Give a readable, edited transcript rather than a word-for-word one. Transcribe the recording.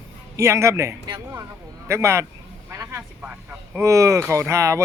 อิหยังครับเนี่ย เนื้องัวครับผม จักบาท ไม้ละ 50 บาทครับ เออ เข้าท่า